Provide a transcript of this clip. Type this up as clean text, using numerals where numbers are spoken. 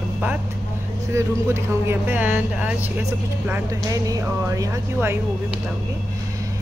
बाद सीधे रूम को दिखाऊंगी यहाँ पे। एंड आज ऐसा कुछ प्लान तो है नहीं, और यहाँ क्यों आई हूँ वो भी बताऊँगी।